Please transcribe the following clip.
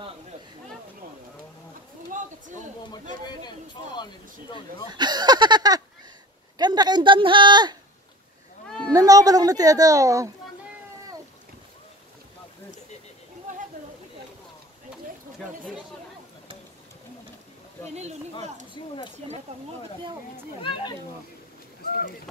Kan rak in don ha. Nan aw balung na te do.